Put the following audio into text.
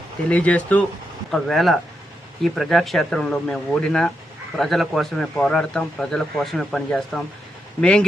తెలియజేస్తూ, ఒకవేళ ఈ ప్రజాక్షేత్రంలో మేము ఓడినా ప్రజల కోసమే పోరాడతాం, ప్రజల కోసమే పనిచేస్తాం. మేము.